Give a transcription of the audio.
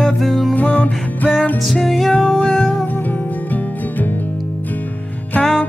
Heaven won't bend to your will. How